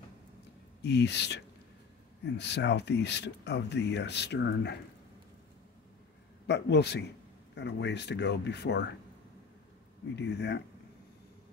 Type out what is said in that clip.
east and southeast of the stern. But we'll see. Got a ways to go before we do that.